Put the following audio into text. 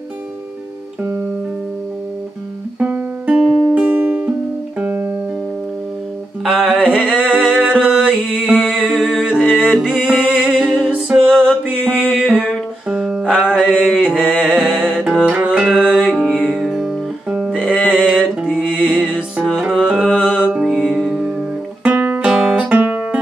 I had a year that disappeared. I had a year that disappeared.